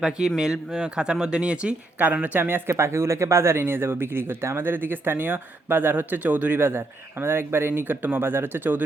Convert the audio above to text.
পাখি মেল খাঁচার মধ্যে নিয়েছি, কারণ হচ্ছে আমি আজকে পাখিগুলোকে বাজারে নিয়ে যাব বিক্রি করতে। আমাদের এদিকে স্থানীয় বাজার হচ্ছে চৌধুরী বাজার, আমাদের একবারে নিকটতম বাজার হচ্ছে চৌধুরী।